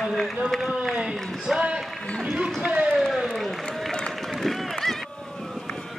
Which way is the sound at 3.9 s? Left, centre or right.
Centre.